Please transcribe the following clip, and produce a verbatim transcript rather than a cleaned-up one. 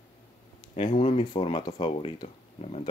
Es uno de mis formatos favoritos. Lamentablemente.